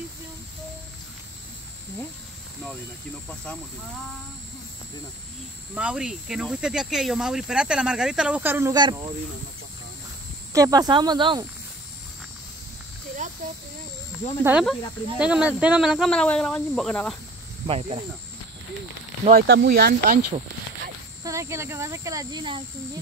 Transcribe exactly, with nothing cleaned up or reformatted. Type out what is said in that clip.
¿Eh? No, Dina, aquí no pasamos, Dina. Ah. Dina. Mauri, que no, no fuiste de aquello, Mauri. Espérate, la Margarita la va a buscar un lugar. No, Dina, no pasamos. ¿Qué pasamos, don? Yo me Dale, pues. Primero. Téngame, téngame la cámara, voy a grabar. Voy a grabar. Vaya, espera. No, ahí está muy an ancho. Pero que lo que pasa es que la Gina,